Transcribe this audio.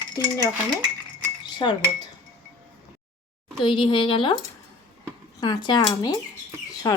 তিন রকমের শরবত তৈরি হয়ে গেল কাঁচা আমের শরবত।